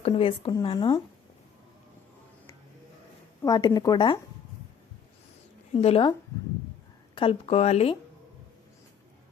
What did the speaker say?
వేసుకుంటున్నాను. వాటిని కూడా ఇందులో కలుపుకోవాలి.